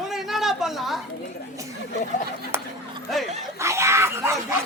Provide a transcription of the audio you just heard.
உன்னை என்னடா பண்ணலாம்? ஏய்.